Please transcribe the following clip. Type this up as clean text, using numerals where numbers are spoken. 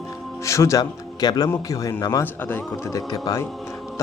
সোজা কেবলামুখী হয়ে নামাজ আদায় করতে দেখতে পাই,